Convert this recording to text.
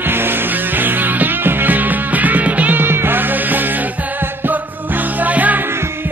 Bagaikan seekor kuda yang.